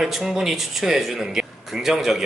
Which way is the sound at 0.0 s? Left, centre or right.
Centre.